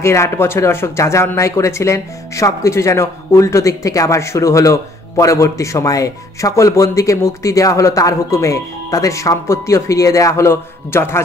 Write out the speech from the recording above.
আগের 8 বছরে অশোক যা যা অন্যায় করেছিলেন সবকিছু যেন উল্টো দিক থেকে আবার শুরু হলো। পরবর্তী সময়ে সকল বন্দীকে মুক্তি দেওয়া হলো তার হুকুমে, তাদের সম্পত্তিও ফিরিয়ে দেওয়া হলো।